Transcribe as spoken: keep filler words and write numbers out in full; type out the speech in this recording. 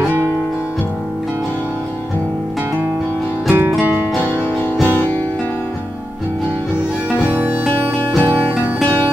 (no speech)